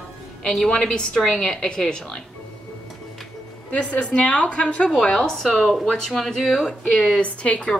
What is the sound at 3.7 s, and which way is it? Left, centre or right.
A woman's voice, left.